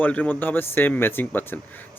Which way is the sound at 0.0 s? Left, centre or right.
Left.